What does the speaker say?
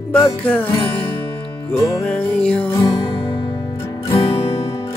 バカでごめんよ。